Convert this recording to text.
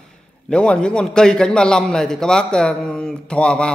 Nếu mà những con cây cánh 35 này thì các bác thò vào.